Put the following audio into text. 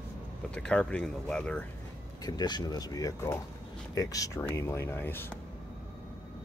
But the carpeting and the leather condition of this vehicle, extremely nice.